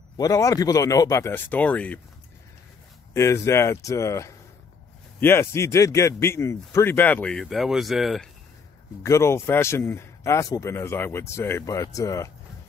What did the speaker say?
What a lot of people don't know about that story is that, yes, he did get beaten pretty badly. That was a good old-fashioned ass whooping, as I would say. But